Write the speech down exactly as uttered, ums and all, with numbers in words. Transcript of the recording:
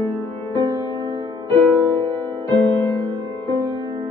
(no speech)